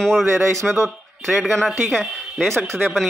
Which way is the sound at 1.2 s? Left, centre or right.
Centre.